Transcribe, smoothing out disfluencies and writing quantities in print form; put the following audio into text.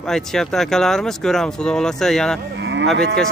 Aytishyapti akalarimiz, ko'ramiz, xudo xohlasa yana obedgacha.